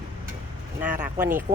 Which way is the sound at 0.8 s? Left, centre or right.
Centre.